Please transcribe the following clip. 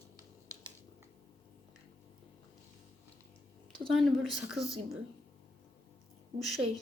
Tadı aynı böyle sakız gibi. Bir şey.